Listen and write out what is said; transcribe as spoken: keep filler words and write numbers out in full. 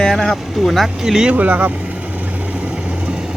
นะครับ ตู้นักอีหลีพุ่นละครับ